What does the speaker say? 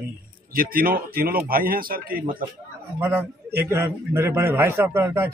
ये तीनों लोग भाई हैं सर कि मतलब एक मेरे बड़े भाई साहब का लड़का।